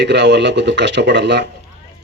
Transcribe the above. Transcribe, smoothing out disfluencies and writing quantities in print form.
పైకి రావాలా, కొద్దిగా కష్టపడాలా.